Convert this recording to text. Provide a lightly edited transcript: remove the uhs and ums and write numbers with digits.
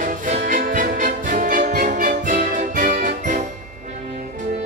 (no speech)